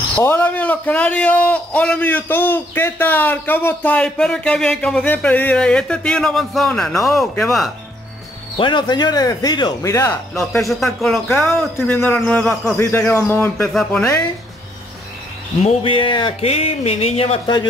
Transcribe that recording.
Hola amigos los canarios, hola mi YouTube, ¿qué tal? ¿Cómo estáis? Espero que bien, como siempre diréis, este tío no avanzó nada, no, ¿qué va? Bueno, señores, deciros, mirad, los techos están colocados, estoy viendo las nuevas cositas que vamos a empezar a poner. Muy bien aquí, mi niña me está ayudando.